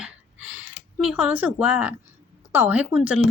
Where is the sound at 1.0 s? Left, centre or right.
Centre.